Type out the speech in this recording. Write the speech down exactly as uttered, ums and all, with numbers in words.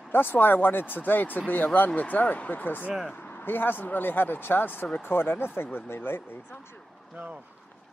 That's why I wanted today to be a run with Derek, because Yeah. he hasn't really had a chance to record anything with me lately. No.